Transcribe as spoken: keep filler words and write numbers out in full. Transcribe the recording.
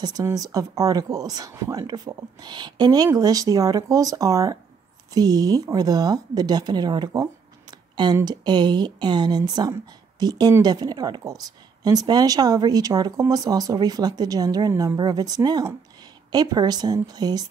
Systems of articles. Wonderful. In English, the articles are the or the, the definite article, and a, an, and some, the indefinite articles. In Spanish, however, each article must also reflect the gender and number of its noun. A person, place,